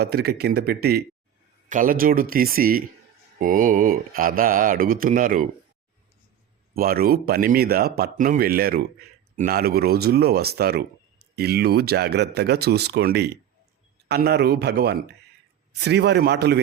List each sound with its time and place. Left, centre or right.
0.0 s speech: right
6.7 s speech: right